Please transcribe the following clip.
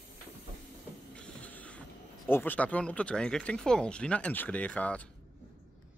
Overstappen op de trein richting voor ons die naar Enschede gaat.